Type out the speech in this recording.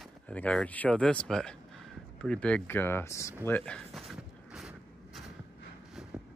I think I already showed this, but pretty big split.